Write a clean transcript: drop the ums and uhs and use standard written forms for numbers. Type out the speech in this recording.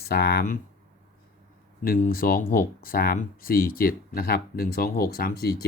3 126347 นะครับ 126347